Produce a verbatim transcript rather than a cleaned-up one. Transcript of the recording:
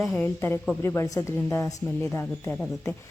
ಹೇಳ್ತಾರೆ, ಕೊಬ್ಬರಿ ಬಳಸೋದ್ರಿಂದ ಸ್ಮೆಲ್ ಇದಾಗುತ್ತೆ, ಅದಾಗುತ್ತೆ.